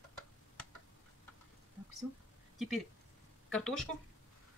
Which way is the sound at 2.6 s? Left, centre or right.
Centre.